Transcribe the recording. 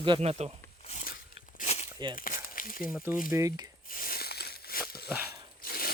Lugar na to. Ayan. Ito yung matubig.